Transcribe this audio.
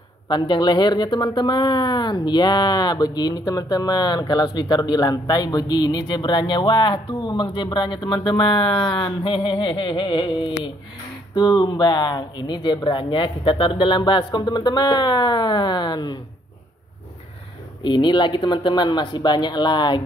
Panjang lehernya teman-teman. Ya, begini teman-teman. Kalau sudah ditaruh di lantai begini zebranya. Wah, tumbang zebranya teman-teman. Hehehe. Tumbang. Ini zebranya kita taruh dalam baskom teman-teman. Ini lagi teman-teman, masih banyak lagi.